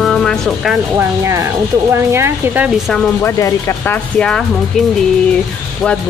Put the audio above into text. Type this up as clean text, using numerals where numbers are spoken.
Memasukkan uangnya. Untuk uangnya kita bisa membuat dari kertas ya, mungkin dibuat.